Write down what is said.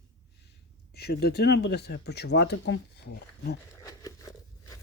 Що дитина буде себе почувати комфортно.